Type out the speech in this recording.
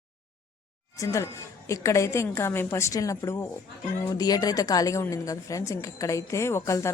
చింతలు ఇక్కడైతే ఇంకా మేము ఫస్ట్ వెళ్ళినప్పుడు థియేటర్ అయితే ఖాళీగా ఉండింది కదా ఫ్రెండ్స్. ఇంక ఇక్కడైతే ఒకళ్ళ.